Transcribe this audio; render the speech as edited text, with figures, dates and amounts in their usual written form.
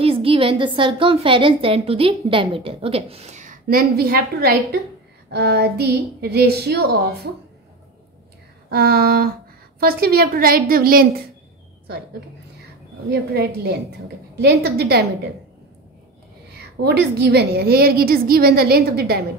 Is given the circumference and to the diameter. Okay, then we have to write the ratio of firstly we have to write the length, sorry, okay, we have to write length, okay, length of the diameter. What is given here? Here it is given the length of the diameter.